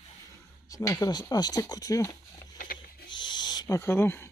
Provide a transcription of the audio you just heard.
Şimdi arkadaşlar açtık kutuyu. Bakalım.